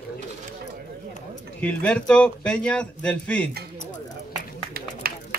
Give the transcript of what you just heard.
Gilberto Peñaz Delfín.